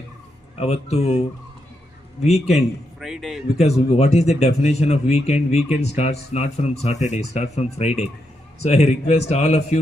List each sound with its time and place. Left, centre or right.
0.6 s speech: left
2.2 s speech: left
3.0 s a man's voice: centre
3.6 s speech: left